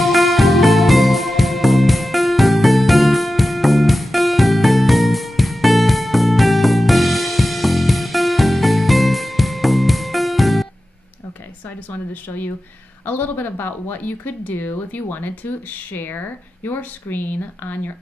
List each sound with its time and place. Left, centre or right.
0.0 s music: centre
11.9 s a sound: left
13.0 s speech: left